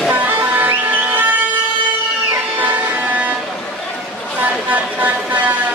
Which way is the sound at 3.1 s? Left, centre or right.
Right.